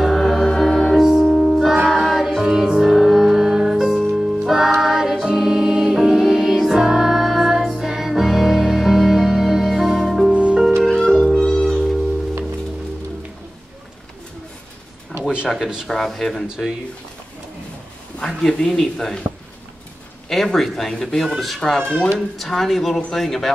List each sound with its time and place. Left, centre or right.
0.0 s music: centre
10.3 s music: right
10.9 s music: centre
15.4 s a sound: centre
15.9 s speech: centre
16.4 s speech: centre
18.2 s speech: centre
20.2 s speech: centre